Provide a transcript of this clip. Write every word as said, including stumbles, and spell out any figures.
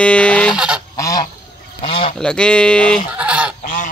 Lagi.